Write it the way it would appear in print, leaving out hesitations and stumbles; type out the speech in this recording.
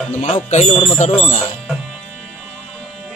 அந்த மாவு கையில் விடமா தருவாங்க.